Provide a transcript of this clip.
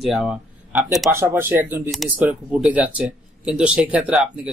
যে আপনি পাশাপাশি একজন বিজনেস করে খুব উঠে যাচ্ছে, কিন্তু সেই ক্ষেত্রে আপনাকে